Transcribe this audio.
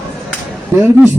Derviş.